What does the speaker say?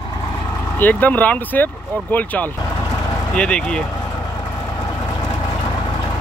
एकदम round shape और गोल चाल। ये देखिए।